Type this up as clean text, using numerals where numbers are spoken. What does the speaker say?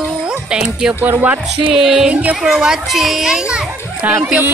Thank you for watching. Thank you for watching. Happy.